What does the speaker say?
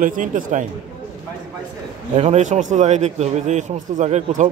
হচ্ছে ইন্টেস্টাইন। এখন এই সমস্ত জায়গায় দেখতে হবে যে এই সমস্ত জায়গায় কোথাও।